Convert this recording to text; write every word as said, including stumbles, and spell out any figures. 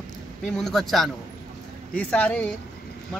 మీ ముందుకు వచ్చాను. ఈసారి.